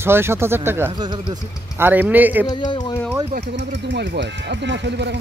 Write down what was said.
6-7 হাজার টাকা। আর এমনি ওই বাচ্চাগুলো 2 মাস বয়স, আর 2 মাস হলে পরে।